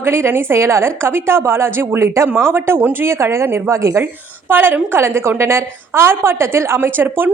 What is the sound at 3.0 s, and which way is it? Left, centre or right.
A woman's voice, right.